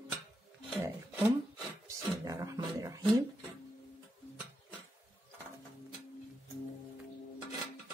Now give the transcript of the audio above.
الكم. بسم الله الرحمن الرحيم.